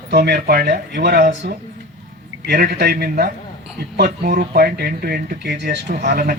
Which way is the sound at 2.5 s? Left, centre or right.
Right.